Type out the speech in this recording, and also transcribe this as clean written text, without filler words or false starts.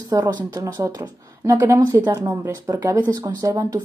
Zorros entre nosotros. No queremos citar nombres, porque a veces conservan tu.